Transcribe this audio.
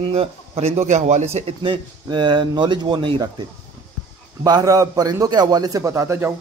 परिंदों के हवाले से इतने नॉलेज वो नहीं रखते। बाहर परिंदों के हवाले से बताता जाऊँ।